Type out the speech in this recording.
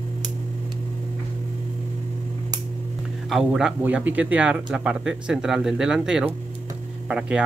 Ahora voy a piquetear la parte central del delantero para que